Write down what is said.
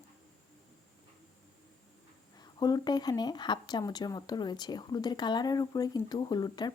হলুদটা এখানে হাফ চামচের মতো রয়েছে। হলুদের কালারের উপরে কিন্তু হলুদটার